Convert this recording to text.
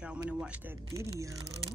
Y'all want to watch that video.